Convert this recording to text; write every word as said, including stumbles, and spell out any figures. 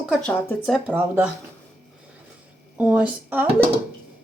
Качати, це правда. Ось, але.